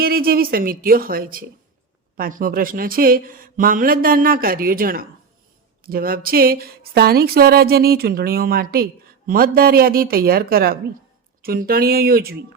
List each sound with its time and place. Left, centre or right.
0.0 s speech: right